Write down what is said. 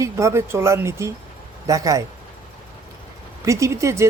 ঠিকভাবে চলার নীতি দেখায়। পৃথিবীতে যে